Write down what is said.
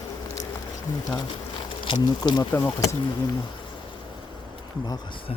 다 없는 꿀만 빼먹었으니 이게 뭐 막았어요.